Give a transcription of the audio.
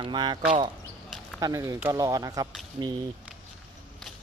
มาก็ ท่านอื่นๆก็รอนะครับ มี